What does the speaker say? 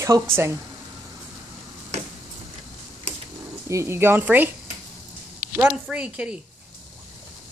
Coaxing. You going free? Run free, kitty.